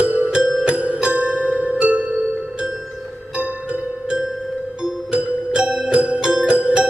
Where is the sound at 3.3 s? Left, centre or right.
Right.